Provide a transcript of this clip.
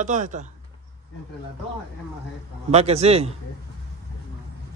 Todas estas. Entre las dos es más esta. Va que sí.